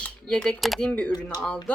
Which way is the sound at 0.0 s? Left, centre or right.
Centre.